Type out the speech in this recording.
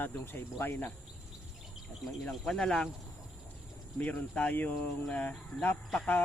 Siya'y buhay na. At mga ilang pa na lang, mayroon tayong napaka